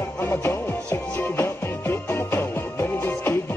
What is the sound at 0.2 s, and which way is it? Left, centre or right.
Music, left.